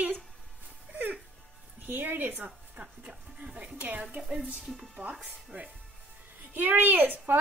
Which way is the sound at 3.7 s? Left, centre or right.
Right.